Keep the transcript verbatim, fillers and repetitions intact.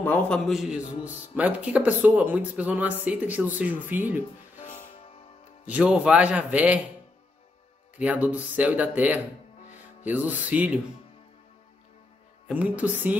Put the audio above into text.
Mal, fala meu Jesus. Mas por que que a pessoa, muitas pessoas não aceitam que Jesus seja o filho? Jeová Javé, Criador do céu e da terra. Jesus Filho. É muito simples.